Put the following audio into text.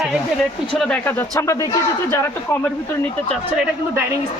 এই যে রেট পিছনে দেখা যাচ্ছে, আমরা দেখিয়ে দিচ্ছি যারা একটু কমের ভিতরে নিতে চাচ্ছেন, এটা কিন্তু ডাইনিং।